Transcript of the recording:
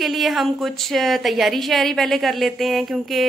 के लिए हम कुछ तैयारी शयारी पहले कर लेते हैं, क्योंकि।